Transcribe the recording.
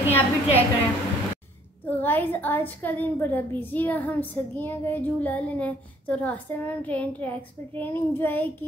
आप भी ट्राई करें। तो गाइस आज का दिन बड़ा बिजी रहा। हम सगियाँ गए झूला लेने, तो रास्ते में हम ट्रेन ट्रैक्स पर ट्रेन एंजॉय की।